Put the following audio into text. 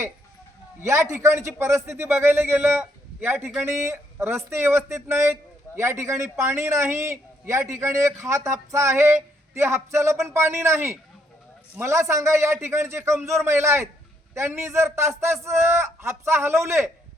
या ठिकाणची परिस्थिती बघायला गेलं, या ठिकाणी रस्ते व्यवस्थित नाहीत, या ठिकाणी पाणी नाही, या ठिकाणी एक हात हापसा आहे, ते हापसाला पण पाणी नाही. मला सांगा, या ठिकाणचे कमजोर महिला आहेत, त्यांनी जर तास तास हापसा हलवले.